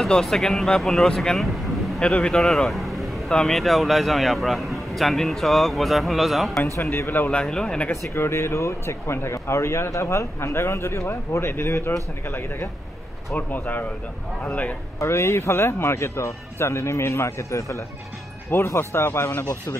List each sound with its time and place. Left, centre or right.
0.1 s speech: centre
2.0 s speech: centre
2.4 s vehicle: centre
3.3 s speech: centre
6.8 s speech: left
7.4 s speech: centre
7.9 s speech: left
13.5 s a man's voice: left
15.0 s speech: left
18.8 s speech: left